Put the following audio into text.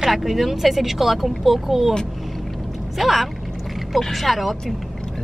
Fracas. Eu não sei se eles colocam um pouco, sei lá, um pouco xarope.